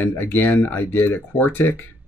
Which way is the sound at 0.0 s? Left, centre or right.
Left.